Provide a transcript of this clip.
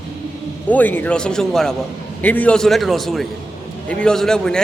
အိုးအိမ်တွေတော်တော်ဆုံးရှုံးသွားတာပေါ့။နေပြည်တော်ဆိုလည်းတော်တော်ဆိုးတယ်။နေပြည်တော်ဆိုလည်းဝန်ထမ်း